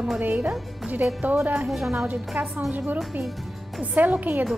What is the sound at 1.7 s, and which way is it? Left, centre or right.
Speech, centre.